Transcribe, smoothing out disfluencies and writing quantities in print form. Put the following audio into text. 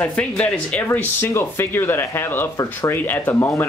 I think that is every single figure that I have up for trade at the moment.